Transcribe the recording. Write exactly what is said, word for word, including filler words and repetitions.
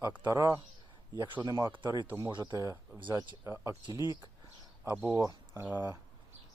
Актара. Якщо нема Актари, то можете взяти е, Актілік або е,